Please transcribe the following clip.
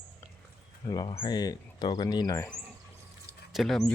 รอให้โตกันนี่หน่อย จะเริ่ม